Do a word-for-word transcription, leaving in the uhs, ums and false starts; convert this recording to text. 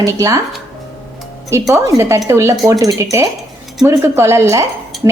பண்ணிக்கலாம். இப்போது இந்த தட்டு உள்ளே போட்டு விட்டுட்டு முறுக்கு குழல்ல.